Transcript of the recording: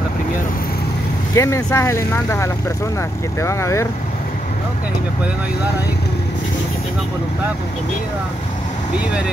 Reprimieron. ¿Qué mensaje le mandas a las personas que te van a ver? No, que si me pueden ayudar ahí con lo que tengan voluntad, con comida, víveres.